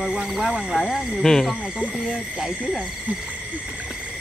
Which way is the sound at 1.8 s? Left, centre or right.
Centre.